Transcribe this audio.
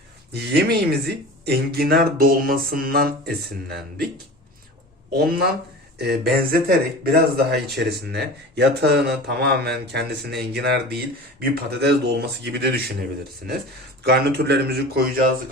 Yemeğimizi enginar dolmasından esinlendik. Ondan benzeterek biraz daha içerisine yatağını tamamen kendisine enginar değil bir patates dolması gibi de düşünebilirsiniz. Garnitürlerimizi koyacağız.